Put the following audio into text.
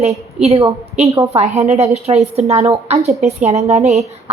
ఇదిగో ఇంకో 500 ఎక్స్ట్రా ఇస్తున్నాను అని చెప్పేసి అనగానే.